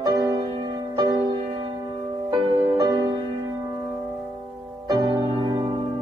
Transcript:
(no speech)